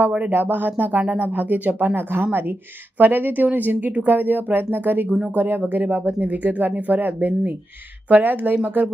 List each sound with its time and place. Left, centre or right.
0.3 s speech: right